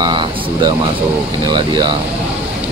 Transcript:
Sudah masuk, inilah dia.